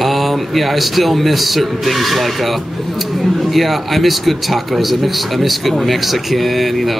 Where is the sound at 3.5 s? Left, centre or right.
Centre.